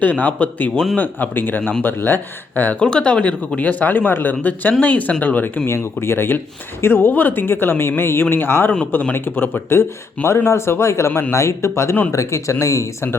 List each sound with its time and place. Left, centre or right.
0.0 s speech: left
5.6 s speech: left